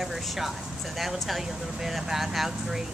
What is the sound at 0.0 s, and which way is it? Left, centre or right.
Speech, centre.